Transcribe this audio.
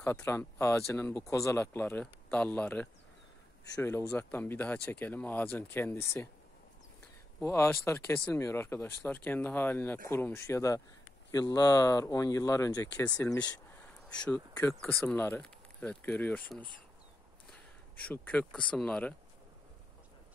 Katran ağacının bu kozalakları, dalları. Şöyle uzaktan bir daha çekelim ağacın kendisi. Bu ağaçlar kesilmiyor arkadaşlar. Kendi haline kurumuş ya da yıllar, 10 yıllar önce kesilmiş şu kök kısımları. Evet, görüyorsunuz. Şu kök kısımları.